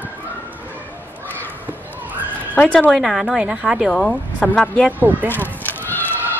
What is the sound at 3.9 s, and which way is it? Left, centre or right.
Speech, centre.